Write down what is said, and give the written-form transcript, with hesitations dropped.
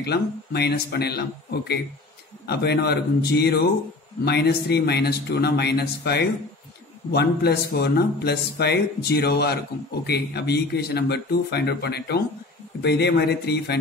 பண்ணிக்கலாம், மைனஸ் பண்ணிடலாம். ஓகே, அப்போ என்னவா இருக்கும்? 0 -3 -2னா -5, 1 + 4னா +5 0வாக இருக்கும். ஓகே, அப்போ equation number 2 find out பண்ணிட்டோம். இப்போ இதே மாதிரி 3 ஃபைண்ட்.